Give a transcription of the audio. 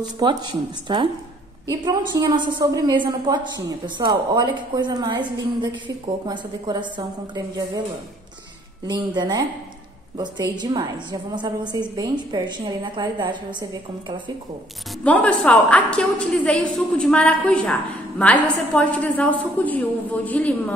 Os potinhos, tá? E prontinha a nossa sobremesa no potinho, pessoal. Olha que coisa mais linda que ficou com essa decoração com creme de avelã. Linda, né? Gostei demais. Já vou mostrar pra vocês bem de pertinho ali na claridade pra você ver como que ela ficou. Bom, pessoal, aqui eu utilizei o suco de maracujá, mas você pode utilizar o suco de uva ou de limão.